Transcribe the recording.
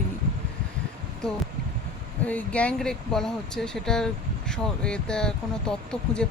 তো এই গ্যাংরেপ বলা হচ্ছে, সেটার এটা কোনো তথ্য খুঁজে।